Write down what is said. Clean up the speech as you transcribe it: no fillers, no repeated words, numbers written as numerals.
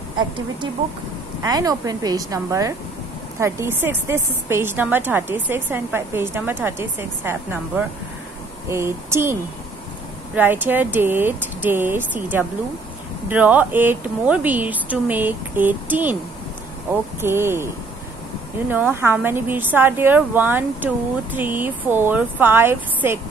Activity book and open page number 36. This is page number 36 and page number 36 have number 18. Right here, date, day, CW. Draw 8 more beads to make 18. Okay. You know how many beads are there? 1, 2, 3, 4, 5, 6,